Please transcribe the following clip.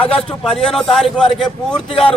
August 15వ తారీఖు వరకే పూర్తిగా.